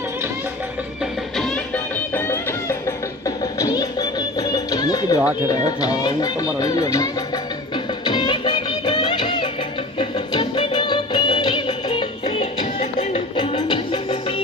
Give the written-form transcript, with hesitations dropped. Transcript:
મૂકી દો હાથ હેઠા, હું તમારો વિડીયો.